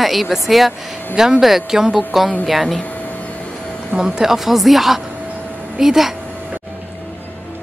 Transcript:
إيه، بس هي جنب كيونبوك كونج، يعني منطقة فظيعة. إيه ده؟